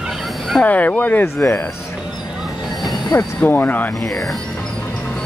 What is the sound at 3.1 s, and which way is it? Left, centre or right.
Speech, left.